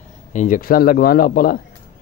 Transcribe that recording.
Injection लगवाना पड़ा।